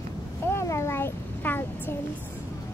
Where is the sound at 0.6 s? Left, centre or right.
Left.